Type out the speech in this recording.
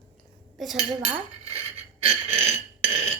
Biz hazırlar.